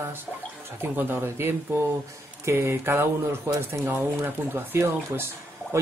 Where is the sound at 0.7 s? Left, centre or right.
Right.